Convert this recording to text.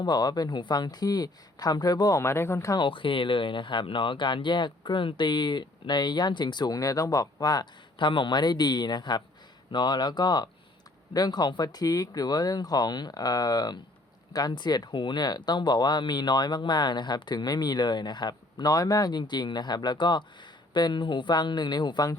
บอกว่าเป็นหูฟังที่ทำ treble ออกมาได้ค่อนข้างโอเคเลยนะครับเนาะการแยกเครื่องดนตรีในย่านเสียงสูงเนี่ยต้องบอกว่าทำออกมาได้ดีนะครับเนาะแล้วก็ เรื่องของ fatigue หรือว่าเรื่องของ การเสียดหูเนี่ยต้องบอกว่ามีน้อยมากๆนะครับ ถึงไม่มีเลยนะครับ น้อยมากจริงๆนะครับ แล้วก็เป็นหูฟังหนึ่งในหูฟัง